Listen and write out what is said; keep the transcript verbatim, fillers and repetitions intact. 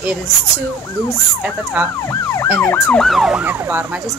It is too loose at the top and then too long at the bottom. I just